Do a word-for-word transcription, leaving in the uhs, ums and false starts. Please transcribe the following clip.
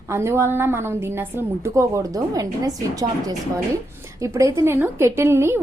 అందువలన మనం దీన్ని అసలు ముట్టుకోకూడదు, వెంటనే స్విచ్ ఆఫ్ చేసుకోవాలి. ఇప్పుడైతే నేను కెటిల్ని.